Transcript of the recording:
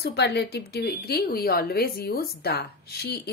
Superlative degree, we always use the. She